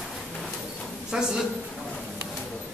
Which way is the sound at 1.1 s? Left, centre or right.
Centre.